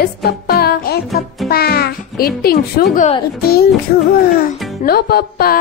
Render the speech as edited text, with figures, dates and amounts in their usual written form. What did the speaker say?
Yes, Papa. Yes, Papa. Eating sugar. Eating sugar. No, Papa.